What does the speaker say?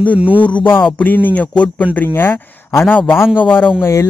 100 ரூபாய் அப்படின்னு நீங்கள் கோட் பண்ணுறீங்க. ஆனால் வாங்க வரவங்க.